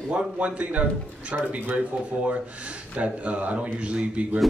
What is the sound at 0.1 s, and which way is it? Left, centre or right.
A man's voice, right.